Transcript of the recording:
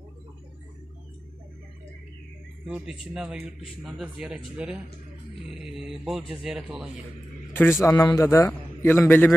Yurt içinden ve yurt dışından da ziyaretçilere bolca ziyaret olan yer. Turist anlamında da yılın belli bir